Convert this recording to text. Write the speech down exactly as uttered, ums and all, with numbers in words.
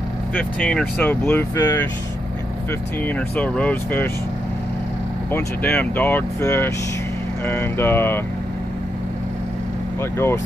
fifteen or so bluefish, fifteen or so rosefish, a bunch of damn dogfish, and uh, let go of